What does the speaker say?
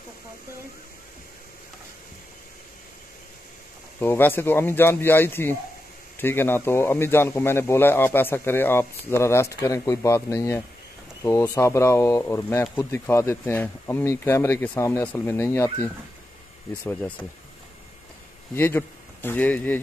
को खोलते हैं। तो वैसे तो अम्मी जान भी आई थी, ठीक है ना। तो अम्मी जान को मैंने बोला है आप ऐसा करें, आप ज़रा रेस्ट करें, कोई बात नहीं है। तो साबरा और मैं खुद दिखा देते हैं। अम्मी कैमरे के सामने असल में नहीं आती, इस वजह से। ये जो ये।